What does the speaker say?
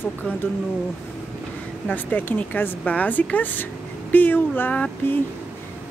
Focando nas técnicas básicas, peel, lap.